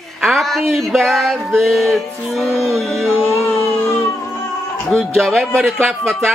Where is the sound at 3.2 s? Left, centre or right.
Left.